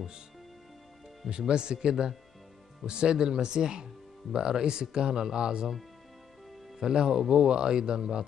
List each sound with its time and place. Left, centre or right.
1.5 s speech: right
6.8 s speech: right